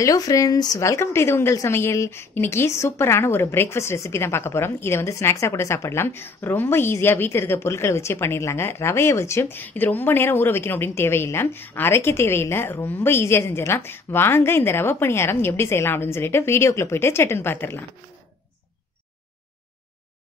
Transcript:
Hello friends, welcome to இது உங்கள் சமையல். இன்னைக்கு சூப்பரான ஒரு பிரேக்ஃபாஸ்ட் ரெசிபி தான் பார்க்க போகிறோம். இதை வந்து ஸ்நாக்ஸாக கூட சாப்பிடலாம். ரொம்ப ஈஸியாக வீட்டில் இருக்க பொருட்களை வச்சே பண்ணிடலாங்க. ரவையை வச்சு இது ரொம்ப நேரம் ஊற வைக்கணும் அப்படின்னு தேவையில்லை, அரைக்க தேவையில்லை, ரொம்ப ஈஸியாக செஞ்சிடலாம். வாங்க இந்த ரவை பணியாரம் எப்படி செய்யலாம் அப்படின்னு சொல்லிட்டு வீடியோக்குள்ளே போயிட்டு சட்டுன்னு பார்த்துடலாம்.